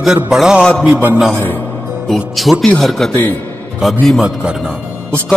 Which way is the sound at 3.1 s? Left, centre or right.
Left.